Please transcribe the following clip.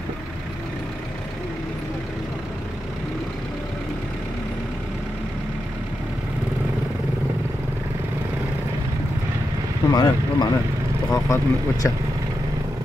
Maj mam na, maj mam na, qhov ua cas.